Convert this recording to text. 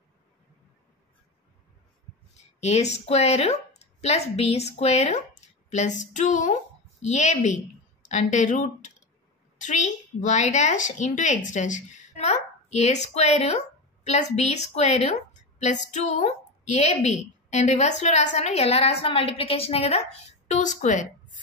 A square plus B square plus 2ab అంటే root 3 y dash into x dash. A square plus B square plus 2ab నేను రివర్స్లో రాసాను, ఎలా రాసినా మల్టిప్లికేషనే కదా. 2 square.